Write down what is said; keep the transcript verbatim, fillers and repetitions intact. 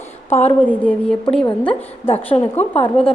பார்வதி தேவி எப்படி வந்து தக்ஷனுக்கும் பர்வத.